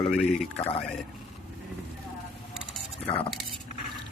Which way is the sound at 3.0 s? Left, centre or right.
Left.